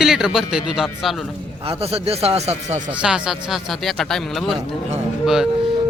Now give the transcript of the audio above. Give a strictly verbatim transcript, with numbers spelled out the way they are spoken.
किती लिटर भरतंय दूध आता चालू? आता सध्या सहा सात, सहा सात. सहा सात, सहा सात एका टायमिंगला भरतंय. हा. बर.